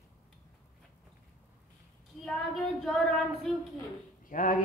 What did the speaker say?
Kiage Jodanzuki. Kiage.